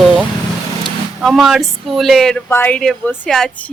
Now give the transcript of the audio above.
আমার স্কুলের বাইরে বসে আছি।